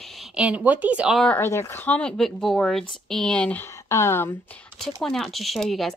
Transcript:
And what these are, are their comic book boards, and I took one out to show you guys.